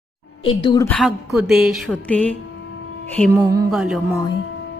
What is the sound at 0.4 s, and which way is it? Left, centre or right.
Speech, centre.